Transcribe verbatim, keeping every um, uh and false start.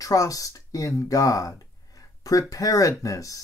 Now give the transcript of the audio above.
Trust in God, preparedness.